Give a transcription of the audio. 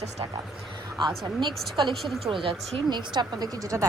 টাকা। আচ্ছা, নেক্সট কালেকশনে চলে যাচ্ছি। নেক্সট আপনাদেরকে যেটা